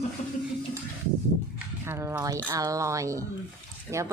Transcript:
อร่อย อร่อย เดี๋ยว